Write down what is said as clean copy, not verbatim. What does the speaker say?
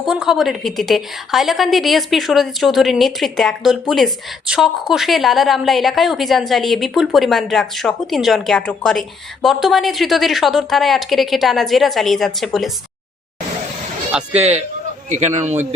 গোপন খবরের ভিত্তিতে হাইলাকান্দি ডিএসপি সুরজিৎ চৌধুরীর নেতৃত্বে একদল পুলিশ ছক কষে লালারামলা এলাকায় অভিযান চালিয়ে বিপুল পরিমাণ ড্রাগস সহ তিনজনকে আটক করে। বর্তমানে ধৃতদের সদর থানায় আটকে রেখে টানা জেরা চালিয়ে যাচ্ছে পুলিশ। আজকে এখানের মধ্যে।